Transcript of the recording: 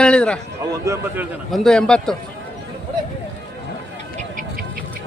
ಹೇಳಿದ್ರ? ಅವು 1.80 ಹೇಳ್ತೇನೆ. 1.80.